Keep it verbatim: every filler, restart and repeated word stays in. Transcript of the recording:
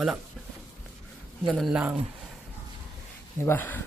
Wala. Ganun lang. Diba?